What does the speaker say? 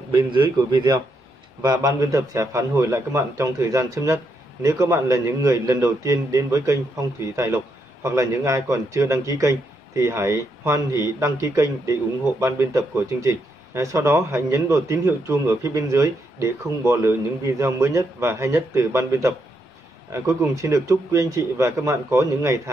Bên dưới của video và ban biên tập sẽ phản hồi lại các bạn trong thời gian sớm nhất. Nếu các bạn là những người lần đầu tiên đến với kênh Phong Thủy Tài Lộc hoặc là những ai còn chưa đăng ký kênh thì hãy hoan hỉ đăng ký kênh để ủng hộ ban biên tập của chương trình. Sau đó hãy nhấn vào tín hiệu chuông ở phía bên dưới để không bỏ lỡ những video mới nhất và hay nhất từ ban biên tập. Cuối cùng xin được chúc quý anh chị và các bạn có những ngày tháng.